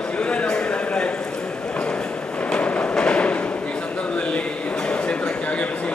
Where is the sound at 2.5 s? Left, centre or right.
Left.